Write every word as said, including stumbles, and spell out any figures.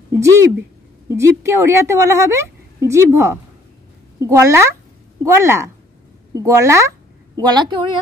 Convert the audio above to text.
জিভ, জিভকে ওড়িয়াতে বলা হবে জিভ। গলা, গলা, গলা, গলাকে ওড়িয়া।